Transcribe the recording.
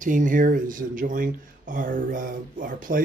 Team here is enjoying our place.